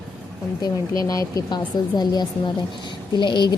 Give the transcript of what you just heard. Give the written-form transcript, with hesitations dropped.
पण ते म्हटले नाही, ती पासच झाली असणार आहे. तिला ए.